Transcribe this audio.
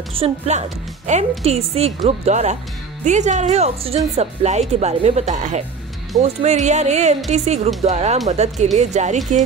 Plant MTC group द्वारा दिए जा रहे ऑक्सीजन सप्लाई के बारे में बताया है। पोस्ट में रिया ने एमटीसी ग्रुप द्वारा मदद के लिए जारी किए।